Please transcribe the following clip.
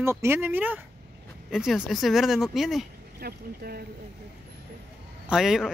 No tiene, mira. Ese verde no tiene. Apuntar. Ahí hay otro.